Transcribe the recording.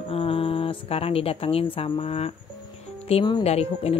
Sekarang didatengin sama tim dari Hook.